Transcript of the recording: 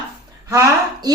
Ha?